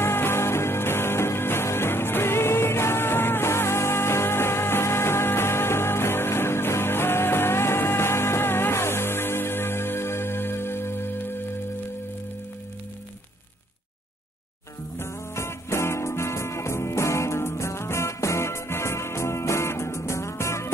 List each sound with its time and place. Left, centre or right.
0.0 s music: left
15.0 s music: left